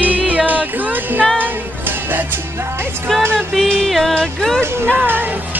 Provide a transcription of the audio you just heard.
Be a good night. It's gonna be a good night.